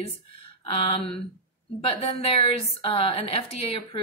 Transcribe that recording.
But then there's an FDA approved.